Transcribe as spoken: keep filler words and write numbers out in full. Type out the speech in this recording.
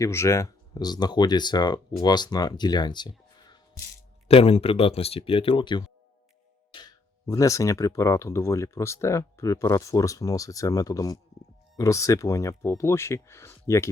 Вже знаходяться у вас на ділянці. Термін придатності п'ять років. Внесення препарату доволі просте. Препарат Форс вноситься методом розсипування по площі, як і